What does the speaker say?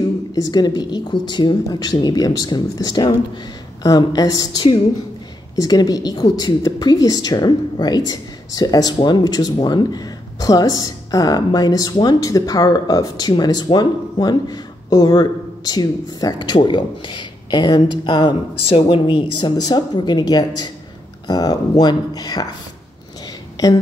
Is going to be equal to, actually maybe I'm just going to move this down, S2 is going to be equal to the previous term, right? So S1, which was 1, plus minus 1 to the power of 2 minus 1, 1 over 2 factorial. And so when we sum this up, we're going to get 1/2. And